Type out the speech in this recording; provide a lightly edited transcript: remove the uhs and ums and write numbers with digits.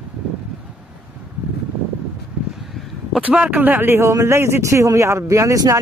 وتبارك الله عليهم، الله يزيد فيهم يا ربي. يعني.